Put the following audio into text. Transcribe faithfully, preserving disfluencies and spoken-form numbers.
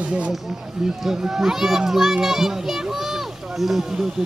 Les frères Nico, Olivier et Antoine. Et le pilote.